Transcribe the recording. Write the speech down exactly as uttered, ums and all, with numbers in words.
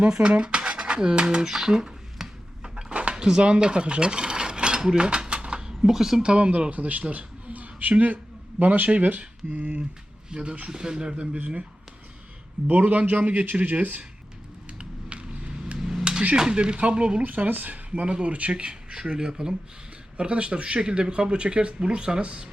Ondan sonra e, şu kızağını da takacağız buraya. Bu kısım tamamdır arkadaşlar. Şimdi bana şey ver. Hmm, ya da şu tellerden birini. Borudan camı geçireceğiz. Şu şekilde bir kablo bulursanız, bana doğru çek. Şöyle yapalım. Arkadaşlar, şu şekilde bir kablo çeker bulursanız.